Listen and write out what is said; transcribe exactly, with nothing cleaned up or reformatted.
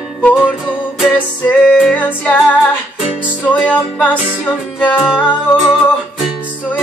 Por tu presencia estoy apasionado. Estoy.